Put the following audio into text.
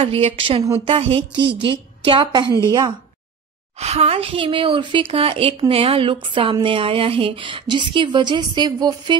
Reaction होता है कि ये क्या पहन लिया। हाल ही में उर्फी का एक नया लुक सामने आया है, जिसकी वजह से वो फिर।